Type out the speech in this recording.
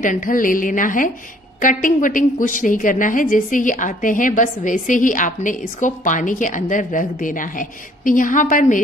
डंठल ले लेना है, कटिंग वटिंग कुछ नहीं करना है, जैसे ये आते हैं बस वैसे ही आपने इसको पानी के अंदर रख देना है। तो यहाँ पर मेरे